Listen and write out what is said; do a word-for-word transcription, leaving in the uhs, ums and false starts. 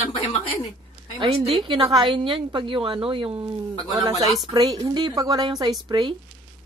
Pa yung mga yan eh. Ay, hindi. Kinakain yan pag yung ano, yung Pag walang wala sa wala? spray. Hindi, pag wala yung sa spray.